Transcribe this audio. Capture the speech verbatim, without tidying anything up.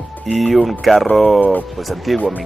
Y un carro pues antiguo, me